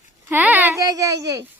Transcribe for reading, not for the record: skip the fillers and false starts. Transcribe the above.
হ্যাঁ। এই যে, এই যে।